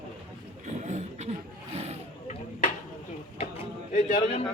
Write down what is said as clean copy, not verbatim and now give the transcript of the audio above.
এই 13 জন।